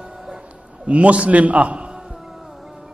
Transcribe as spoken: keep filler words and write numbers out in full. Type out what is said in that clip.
Muslim ah.